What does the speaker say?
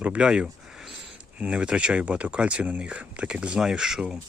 Обробляю, не витрачаю багато кальцію на них, так як знаю, що.